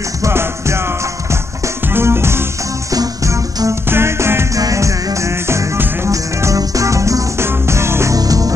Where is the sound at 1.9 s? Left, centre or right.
Right.